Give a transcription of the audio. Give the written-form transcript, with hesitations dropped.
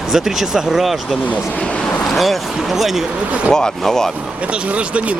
За 3 часа граждан у нас. Эх, Николай Николаевич, Ладно, ладно. Это же гражданин.